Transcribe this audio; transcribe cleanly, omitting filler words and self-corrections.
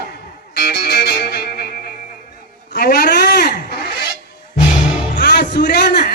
ಅವರ ಆ ಸೂರ್ಯನ.